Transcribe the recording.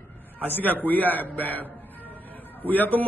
Así que cuida, cuida tu.